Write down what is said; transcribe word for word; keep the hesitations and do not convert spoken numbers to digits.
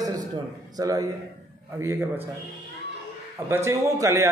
Stone. चलो आइए, अब ये क्या बचा है, अब बचे वो कल।